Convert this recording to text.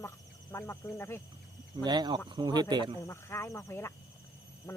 มันมากลืนนะพี่ ย้ายออกหูเฮเตน มาคายมาเพละ มัน